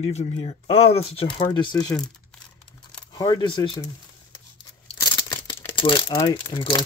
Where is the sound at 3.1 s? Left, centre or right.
Centre.